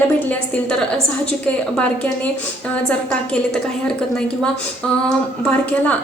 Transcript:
भेटले असतील तर साहजिक आहे, बारक्याने जर टाक केले तर काही हरकत नाही किंवा बारक्याला.